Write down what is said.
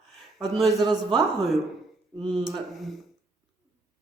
Одною з розвагою.